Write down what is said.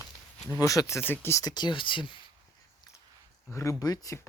Ну бо що це якісь такі ці гриби, типу.